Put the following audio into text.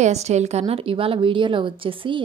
Style corner. ఇవాళ వీడియోలో వచ్చేసి